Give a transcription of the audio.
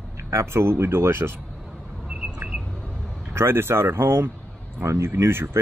Absolutely delicious. Try this out at home. You can use your